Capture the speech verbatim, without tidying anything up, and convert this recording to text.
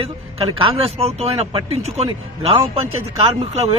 కానీ కాంగ్రెస్ ప్రభుత్వం అయినా పట్టించుకొని గ్రామ పంచాయతీ కార్మికుల.